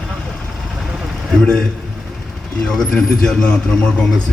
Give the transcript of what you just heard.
ഇവിടെ ഈ യോഗത്തിന് എത്തിച്ചേർന്ന തൃണമൂൽ കോൺഗ്രസ്.